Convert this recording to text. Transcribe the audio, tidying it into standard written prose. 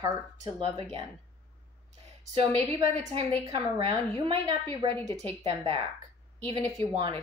Heart to love again. So maybe by the time they come around, you might not be ready to take them back, even if you wanted.